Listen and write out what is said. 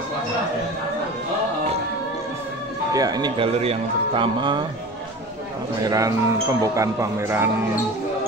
Ya, ini galeri yang pertama, pameran pembukaan pameran.